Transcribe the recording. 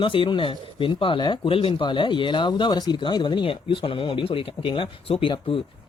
தான் சேரும்னு வெண்பால, குரல் வெண்பால ஏழாவதா வர சீருக்கு தான் இது வந்து நீங்கள் யூஸ் பண்ணணும் அப்படின்னு சொல்லியிருக்கேன். ஓகேங்களா? ஸோ பிறப்பு.